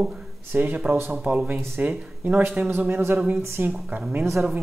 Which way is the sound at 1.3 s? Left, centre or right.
Right.